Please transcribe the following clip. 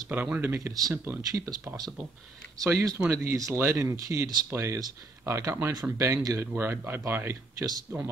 But I wanted to make it as simple and cheap as possible. So I used one of these leaden key displays. I got mine from Banggood, where I buy just